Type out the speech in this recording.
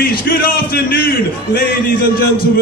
Good afternoon, ladies and gentlemen.